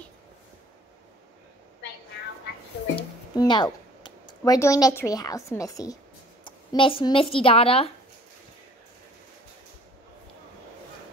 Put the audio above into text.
Right now, actually. No. We're doing the treehouse, Missy. Miss Misty Dada.